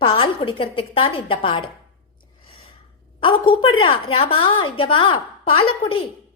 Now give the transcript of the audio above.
பால் குடிக்கிறதுக்கு தான் இந்த பாடு. அவ கூப்பிடுறா, ராமா இங்க வா, பாலை குடி.